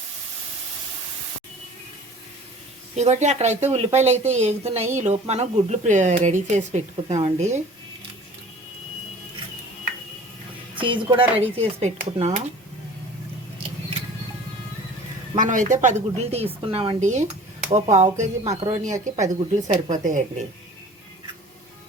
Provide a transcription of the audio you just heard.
ఇగోటి అక్కడైతే ఉల్లిపాయలు అయితే ఏగుతున్నాయి. ఈ లోపు మనం గుడ్లు రెడీ చేసి పెట్టుకుందామండి. చీజ్ కూడా రెడీ చేసి పెట్టుకున్నాం. మనం అయితే 10 గుడ్లు తీసుకున్నామండి. ఓ పావు కేజీ మకరోనియాకి 10 గుడ్లు సరిపోతాయండి.